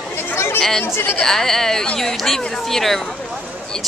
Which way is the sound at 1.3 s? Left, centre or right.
Centre.